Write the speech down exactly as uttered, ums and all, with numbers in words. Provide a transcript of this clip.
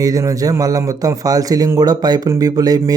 మీది నుంచి మళ్ళీ మొత్తం ఫాల్ సీలింగ్ కూడా పైపులు బీపులు.